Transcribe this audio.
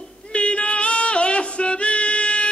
Mira Sevilla.